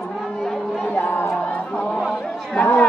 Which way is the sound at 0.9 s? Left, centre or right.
Left.